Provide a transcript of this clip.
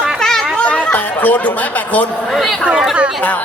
8 คนถูกไหม8 คน อ้าว